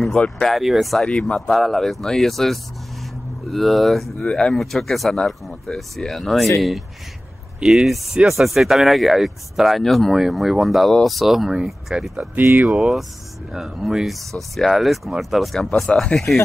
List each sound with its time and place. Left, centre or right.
0.4 s speech: centre
1.0 s speech: centre
7.6 s speech: centre
12.2 s speech: right
12.6 s speech: centre